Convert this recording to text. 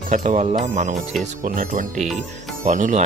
వల్ల మనము చేసుకున్నటువంటి పనులు.